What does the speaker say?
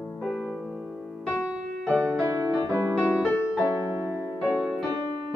(no speech)